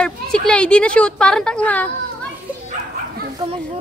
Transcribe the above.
Si Clay, di na shoot. Parang tanga. Huwag ka.